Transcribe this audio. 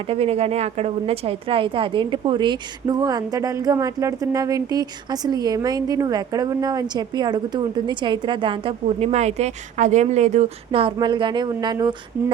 వినగానే అక్కడ ఉన్న చైత్ర అయితే అదేంటి పూరి, నువ్వు అంత డల్గా మాట్లాడుతున్నావేంటి, అసలు ఏమైంది, నువ్వు ఎక్కడ ఉన్నావు అని చెప్పి అడుగుతూ ఉంటుంది చైత్ర. దాంతో పూర్ణిమ అయితే అదేం లేదు, నార్మల్గానే ఉన్నాను.